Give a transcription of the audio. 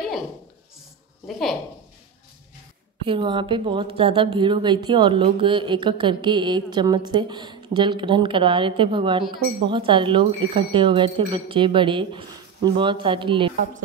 देखें। फिर वहाँ पे बहुत ज़्यादा भीड़ हो गई थी और लोग एक एक करके एक चम्मच से जल ग्रहण करवा रहे थे भगवान को। बहुत सारे लोग इकट्ठे हो गए थे, बच्चे बड़े, बहुत सारे। आप।